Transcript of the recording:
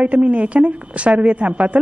Vitamin A කියන්නේ ශරීරයේ තැන්පත්.